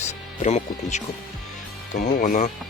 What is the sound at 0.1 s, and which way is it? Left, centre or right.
Speech, left.